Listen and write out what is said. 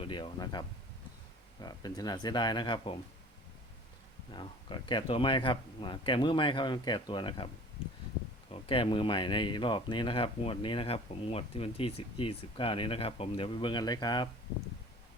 เดียวนะครับ ก็เป็นชนะเสียดายนะครับผม เอาก็แก้ตัวใหม่ครับมาแก้มือใหม่ครับแก้ตัวนะครับ ขอแก้มือใหม่ในรอบนี้นะครับ งวดนี้นะครับ ผมงวดที่วันที่10 29นี้นะครับ ผมเดี๋ยวไปเบิ่งกันเลยครับ